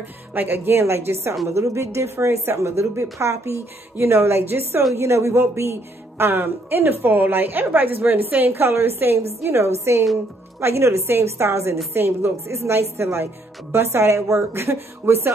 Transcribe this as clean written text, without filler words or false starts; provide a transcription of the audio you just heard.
Like, again, like just something a little bit different, something a little bit poppy, you know, like just so, you know, we won't be in the fall, like everybody just wearing the same colors, same, you know, same, like, you know, the same styles and the same looks. It's nice to like bust out at work with something.